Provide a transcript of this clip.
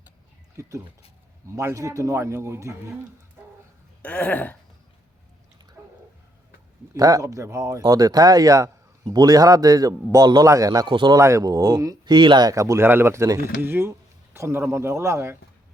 Hitturot. Mal sittun no anyo goi dibi. Ta, ode, ta iya boli hara de bol do lage na kosolo lage bo? Hi hi lage ekka boli hara le batte jani? Hiju tondro montro lage.